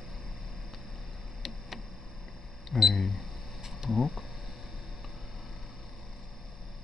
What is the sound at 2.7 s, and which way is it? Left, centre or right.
Camera, centre.